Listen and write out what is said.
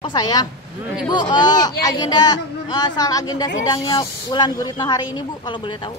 Oh saya, Ibu, soal agenda sidangnya Wulan Guritno hari ini, Bu, kalau boleh tahu.